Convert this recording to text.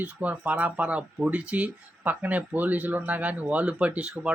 తీసుకొని పరాపరా పొడిచి పక్కనే పోలీసులు ఉన్నా కానీ వాళ్ళు పట్టించుకోబడ.